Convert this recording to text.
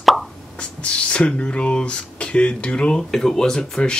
Noodles Kid Doodle. If it wasn't for